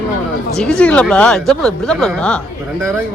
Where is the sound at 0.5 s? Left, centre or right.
Centre.